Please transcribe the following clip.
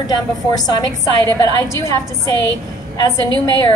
Done before, so I'm excited, but I do have to say, as a new mayor,